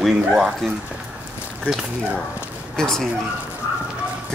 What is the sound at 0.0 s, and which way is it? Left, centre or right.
Speech, centre.